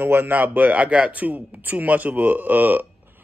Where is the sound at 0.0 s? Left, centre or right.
Right.